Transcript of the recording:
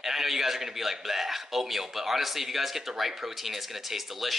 And I know you guys are gonna be like, blah, oatmeal, but honestly, if you guys get the right protein, it's gonna taste delicious.